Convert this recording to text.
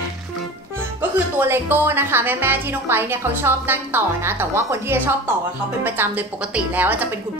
ก็คือตัวเลโก้นะคะแม่ๆที่น้องไบร์ทเนี่ยเขาชอบนั่งต่อนะ แต่ว่าคนที่จะชอบต่อกับเขาเป็นประจำโดยปกติแล้วจะเป็นคุณ